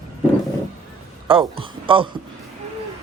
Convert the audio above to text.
Oh, oh.